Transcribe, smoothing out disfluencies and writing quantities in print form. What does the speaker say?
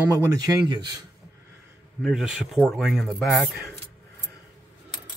Moment when it changes. And there's a support wing in the back.